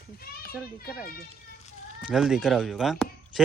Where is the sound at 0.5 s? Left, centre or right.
Centre.